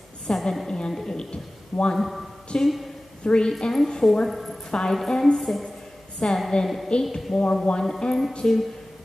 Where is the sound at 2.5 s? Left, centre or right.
Centre.